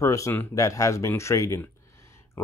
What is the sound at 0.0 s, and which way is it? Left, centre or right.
Speech, left.